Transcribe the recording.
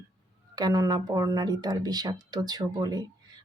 কেননা পরনারী তার বিষাক্ত ছোবলে।